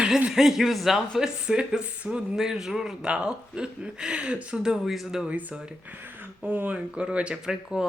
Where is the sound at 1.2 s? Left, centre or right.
Right.